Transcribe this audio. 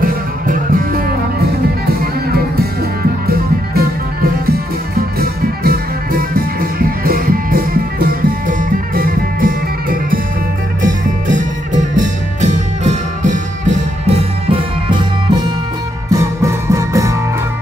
ที่ร้องเพลงนะคะ